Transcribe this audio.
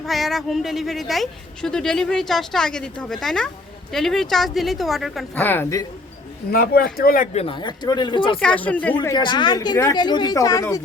ভাইয়ারা home delivery দেয়, শুধু ডেলিভারি চার্জটা আগে দিতে হবে, তাই না? ডেলিভারি চার্জ দিলেই তো অর্ডার কনফার্ম। হ্যাঁ, না আপু, এক টাকাও লাগবে না, এক টাকাও delivery charge full cash on delivery. Full cash on delivery, এক টাকাও দিতে হবে না।